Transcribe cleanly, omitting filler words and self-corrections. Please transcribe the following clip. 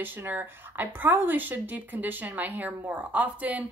I probably should deep condition my hair more often.